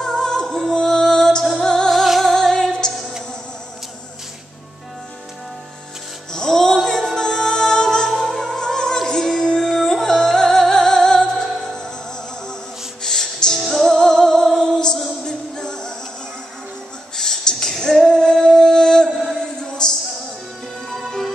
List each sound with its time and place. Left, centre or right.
0.0 s music: centre
1.9 s music: centre
2.3 s music: centre
6.3 s singing: centre
9.6 s music: centre
13.0 s music: centre
13.9 s music: centre
17.1 s a sound: centre
18.0 s music: centre